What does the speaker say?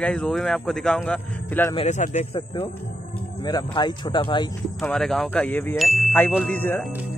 Guys, वो भी मैं आपको दिखाऊंगा। फिलहाल मेरे साथ देख सकते हो मेरा भाई, छोटा भाई हमारे गांव का, ये भी है। हाई बोल दीजिए जरा।